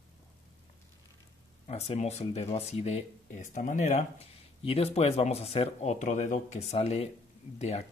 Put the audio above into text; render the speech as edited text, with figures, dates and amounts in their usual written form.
Hacemos el dedo así de esta manera y después vamos a hacer otro dedo que sale de